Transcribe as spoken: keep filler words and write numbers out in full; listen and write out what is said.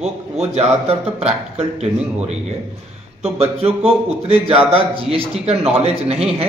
वो वो ज़्यादातर तो प्रैक्टिकल ट्रेनिंग हो रही है, तो बच्चों को उतने ज़्यादा G S T का नॉलेज नहीं है।